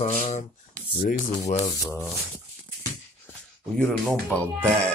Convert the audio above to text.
Time, raise the weather. Well, you don't know about that.